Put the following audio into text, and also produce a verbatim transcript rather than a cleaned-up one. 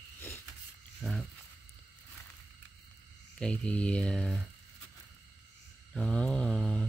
Đó. Cây thì nó.